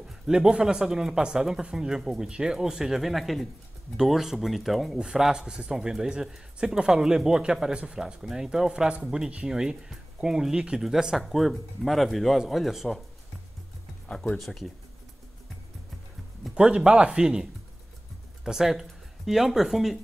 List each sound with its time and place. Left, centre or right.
0.3 s speech: centre
4.9 s speech: centre
11.1 s speech: centre
14.0 s speech: centre
16.5 s speech: centre